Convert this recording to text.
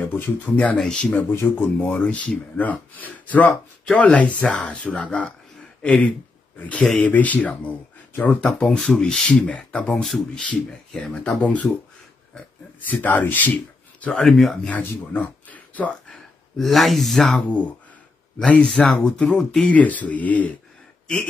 ဗိုလ်ချုပ်ထွန်းမြနိုင်ရှိမယ်၊ ဗိုလ်ချုပ်ကွန်မော်ရရှိမယ်နော်။ ဆိုတော့ ကျွန်တော် လိုင်ဇာဆိုတာက အဲ့ဒီ KIA ပဲရှိတာမဟုတ်ဘူး။ ကျွန်တော်တို့ တပ်ပေါင်းစုတွေရှိမယ်၊ တပ်ပေါင်းစုတွေရှိမယ်။ KIA မှာ တပ်ပေါင်းစု စစ်သားတွေရှိမယ်။ ဆိုတော့ အဲ့လိုမျိုး အများကြီးပေါ့နော်။ ဆိုတော့ လိုင်ဇာကို သူတို့တီးတယ်ဆိုရင် AA